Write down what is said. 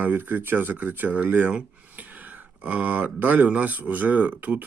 Відкриття, закриття реле. Далі у нас вже тут.